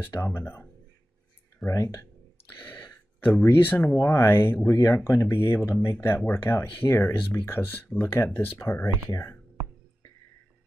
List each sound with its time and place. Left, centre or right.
0.0 s speech: left
1.7 s speech: left
3.2 s speech: left